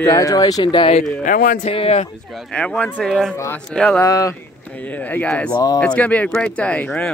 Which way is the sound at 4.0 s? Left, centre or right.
Left.